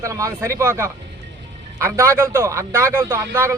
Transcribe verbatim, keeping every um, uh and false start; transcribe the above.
మాకు సరిపోక అర్ధాకలతో అర్ధాకలతో అర్ధాకలతో.